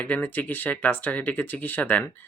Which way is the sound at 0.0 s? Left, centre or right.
Left.